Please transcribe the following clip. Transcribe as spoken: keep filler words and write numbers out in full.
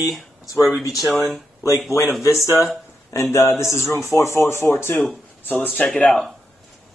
It's where we be chilling, Lake Buena Vista, and uh, this is room four four four two, so let's check it out.